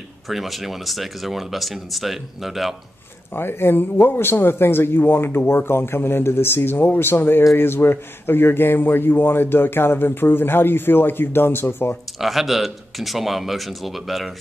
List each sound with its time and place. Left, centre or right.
0.3 s speech: centre
3.3 s a man's voice: left
12.2 s speech: centre